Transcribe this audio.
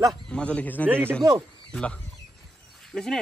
ल मजाले खिच्नै दिएको छैन। ल।